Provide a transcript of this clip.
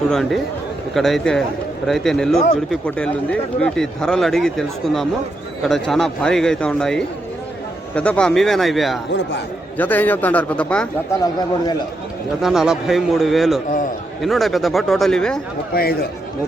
చూడండి, ఇక్కడైతే నెల్లూరు జోడిపి పొట్టేళ్ళు ఉంది. వీటి ధరలు అడిగి తెలుసుకుందాము. ఇక్కడ చాలా భారీగా అయితే ఉన్నాయి. పెద్దప్ప, మీవేనా ఇవే? జత ఏం చెప్తాంటారు పెద్దప్ప? జత 43,000. జత 43,000. ఎన్ని ఉన్నాయి పెద్దప్ప టోటల్ ఇవే? 35.